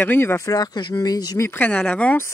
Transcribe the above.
Une, il va falloir que je m'y prenne à l'avance.